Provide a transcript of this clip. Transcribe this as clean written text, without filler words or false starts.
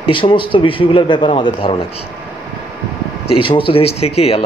এই সমস্ত বিষয়গুলোর ব্যাপারে আমাদের ধারণা কি, যে এই সমস্ত জিনিস থেকেই আল্লাহ।